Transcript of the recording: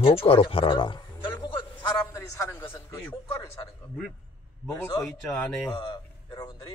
효과로 팔아라. 결국은 사람들이 사는 것은 그 효과를 사는 겁니다. 물 먹을 거 있죠 안에. 여러분들이.